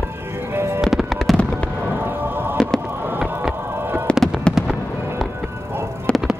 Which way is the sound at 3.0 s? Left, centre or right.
Right.